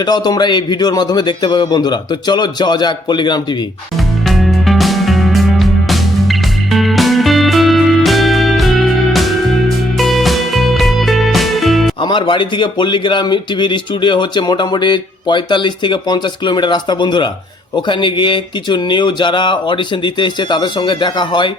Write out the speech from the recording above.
সেটাও তোমরা এই ভিডিওর মাধ্যমে দেখতে পাবে বন্ধুরা। তো চলো যাওয়া যাক পল্লীগ্রাম টিভি। আমার বাড়ি থেকে পল্লীগ্রাম টিভির স্টুডিও হচ্ছে মোটামুটি 45 থেকে 50 কিলোমিটার রাস্তা বন্ধুরা। ওখানে গিয়ে কিছু নিউ যারা অডিশন দিতে এসেছে তাদের সঙ্গে দেখা হয়।